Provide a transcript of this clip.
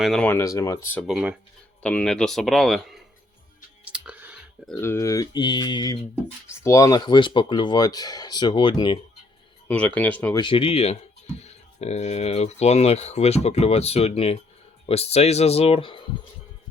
Має нормально зніматися, бо ми там не дособрали. І в планах вишпаклювати сьогодні, ну вже, звісно, вечеріє. В планах вишпаклювати сьогодні ось цей зазор.